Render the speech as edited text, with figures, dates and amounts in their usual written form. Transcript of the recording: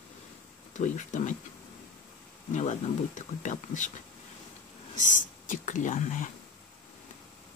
Твою ж мать. Ну ладно, будет такое пятнышко. Стеклянное.